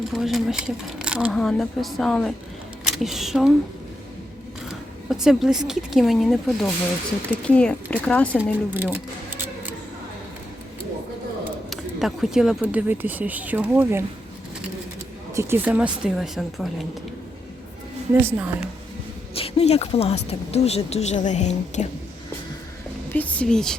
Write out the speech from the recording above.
Боже, ми ще. Ага, написали. І що? Оце блискітки мені не подобаються. Такі прикраси не люблю. Так, хотіла подивитися, з чого він. Тільки замастилася, он, погляньте. Не знаю. Ну, як пластик, дуже-дуже легеньке. Підсвічник.